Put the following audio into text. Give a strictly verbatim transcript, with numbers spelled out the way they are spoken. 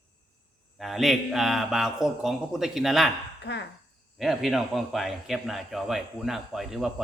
อ่าเลขอ่าบาร์โค้ดของพระพุทธชินราช ค่ะ เนี่ยพี่น้องฟังไปแคปหน้าจอไว้ปูนาคปล่อยถือว่าปล่อย